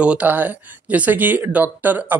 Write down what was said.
होता है, जैसे कि डॉक्टर।